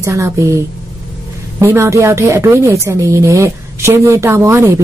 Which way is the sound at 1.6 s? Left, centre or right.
Right.